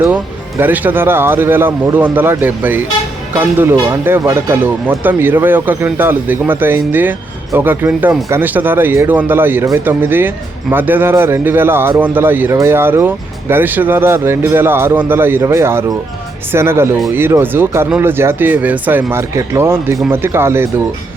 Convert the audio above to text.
గరిష్ట ధర 6,370. కందులు అంటే వడకలు మొత్తం 21 క్వింటాలు దిగుమతి అయింది. ఒక క్వింటం కనిష్ట ధర 729, మధ్య ధర 2,626, గరిష్ట ధర 2,626. శనగలు ఈరోజు కర్నూలు జాతీయ వ్యవసాయ మార్కెట్లో దిగుమతి కాలేదు.